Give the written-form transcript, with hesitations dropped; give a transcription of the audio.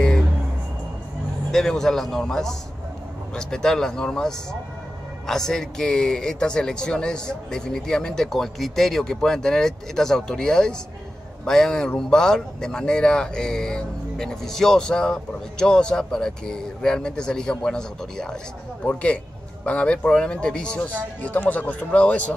Deben usar las normas, respetar las normas, hacer que estas elecciones definitivamente con el criterio que puedan tener estas autoridades vayan a enrumbar de manera beneficiosa, provechosa, para que realmente se elijan buenas autoridades. ¿Por qué? Van a haber probablemente vicios y estamos acostumbrados a eso.